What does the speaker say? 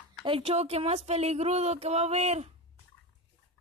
El choque más peligroso que va a haber.